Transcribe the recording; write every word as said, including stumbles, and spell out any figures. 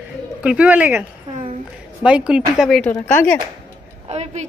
कुल्फी वाले का? हाँ। भाई कुल्फी का वेट हो रहा। कहाँ गया? अभी।